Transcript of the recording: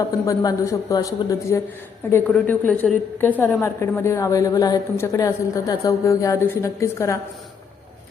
आपण बन बांधू शकतो. अशा पद्धतीचे डेकोरेटिव्ह क्लेचर इतके सारे मार्केटमध्ये अवेलेबल आहेत. तुमच्याकडे असेल तर त्याचा उपयोग ह्या दिवशी नक्कीच करा.